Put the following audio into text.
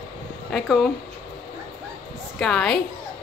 Echo, Sky.